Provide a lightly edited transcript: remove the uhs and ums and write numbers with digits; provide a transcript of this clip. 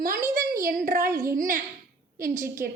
மனிதன் என்றால் என்ன என்று கேட்டார்.